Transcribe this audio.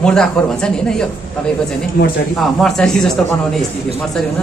मुर्दाखोर भन्छ नि होइन, यो तपाईँको चाहिँ नि मर्चरी जस्तो बनाउने स्थिति, मर्चरी।